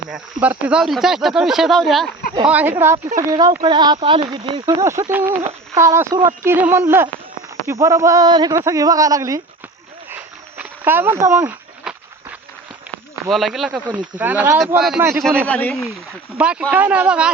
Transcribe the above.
बरं, ते जाऊ दे, चेष्टाचा विषय जाऊ द्या. हा, इकडं आपली सगळे गावकडे आता आले तिथे. व्हिडिओ शूटिंग काढा सुरुवात केली म्हणलं की बरोबर इकडे सगळी बघायला लागली. काय म्हणता मग? बोला गेला का कोणी? काय बोलत नाही ते कोणी. बाकी काय नाही बघा.